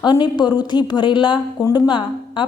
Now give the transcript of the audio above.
અને પરુથી ભરેલા કુંડમાં આ